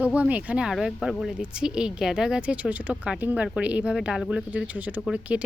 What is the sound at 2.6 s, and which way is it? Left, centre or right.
Speech, right.